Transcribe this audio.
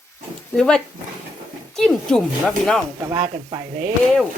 หรือว่า จิ้มจุ่มเนาะพี่น้องก็ว่ากันไปแล้ว